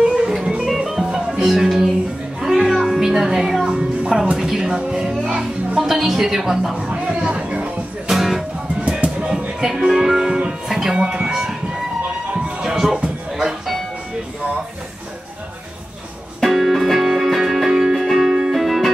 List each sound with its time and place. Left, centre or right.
0.0 s music: right
0.7 s music: centre
2.4 s music: centre
3.0 s music: centre
3.7 s music: right
4.4 s a sound: centre
4.6 s music: centre
6.9 s music: right
8.1 s music: centre
8.8 s music: right
9.8 s music: centre
16.4 s music: centre